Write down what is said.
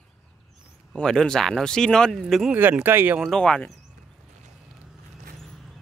Không phải đơn giản đâu, xin nó đứng gần cây nó đo.